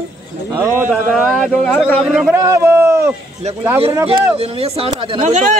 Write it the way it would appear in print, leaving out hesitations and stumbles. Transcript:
हो दादा, अरे घाबरू नको रे भाऊ, घाबरू नको. 60.